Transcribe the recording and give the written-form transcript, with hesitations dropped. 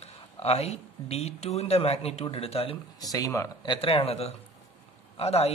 I D ടുവിന്റെ magnitude എടുത്താലും same ആണ്. എത്രയാണത്? അത് ഐ.